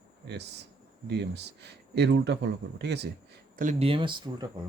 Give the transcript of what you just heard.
S, DMS, এই রুলটা follow করবো, ঠিক আছে? তাহলে ডিএমএস রুলটা ফলো।